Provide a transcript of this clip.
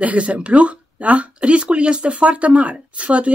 De exemplu, da? Riscul este foarte mare. Sfătuiesc.